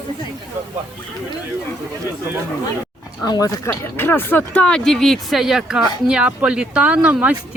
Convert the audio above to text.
А ось така красота, дивіться, яка Неаполітано.